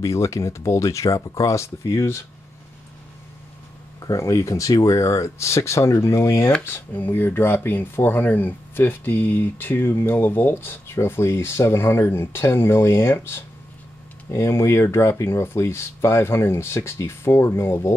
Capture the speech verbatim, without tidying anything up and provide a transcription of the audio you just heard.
Be looking at the voltage drop across the fuse. Currently you can see we are at six hundred milliamps and we are dropping four hundred fifty-two millivolts. It's roughly seven hundred ten milliamps, and we are dropping roughly five hundred sixty-four millivolts.